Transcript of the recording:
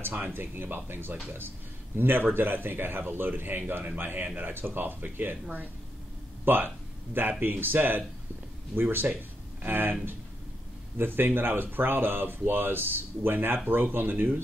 Time thinking about things like this. Never did I think I'd have a loaded handgun in my hand that I took off of a kid. Right. But that being said, we were safe. And the thing that I was proud of was when that broke on the news.